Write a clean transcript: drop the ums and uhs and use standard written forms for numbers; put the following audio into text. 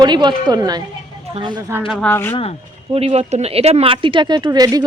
পরিবর্তন নাই, ঠান্ডা ঠান্ডা ভাব না, পরিবর্তন না। এটা মাটিটাকে একটু রেডি।